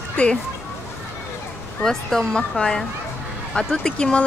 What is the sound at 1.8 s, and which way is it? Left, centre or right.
Speech, centre.